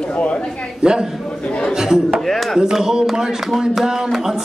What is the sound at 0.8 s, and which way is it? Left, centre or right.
A man's voice, centre.